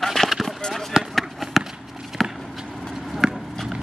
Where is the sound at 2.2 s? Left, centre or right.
Centre.